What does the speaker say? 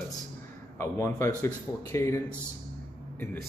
That's a 1-5-6-4 cadence in the